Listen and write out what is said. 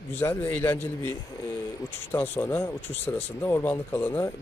Güzel ve eğlenceli bir uçuştan sonra uçuş sırasında ormanlık alana.